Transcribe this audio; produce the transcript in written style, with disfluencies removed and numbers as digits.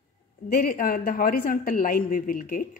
There the horizontal line we will get.